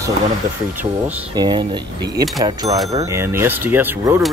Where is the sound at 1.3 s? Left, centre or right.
Centre.